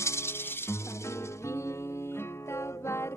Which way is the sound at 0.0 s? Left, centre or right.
Left.